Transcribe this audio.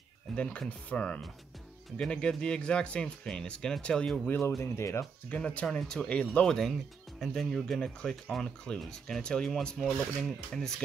And then confirm. You're gonna get the exact same screen. It's gonna tell you reloading data. It's gonna turn into a loading, and then you're gonna click on clues. It's gonna tell you once more loading, and it's